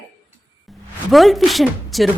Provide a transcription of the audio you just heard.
World vision.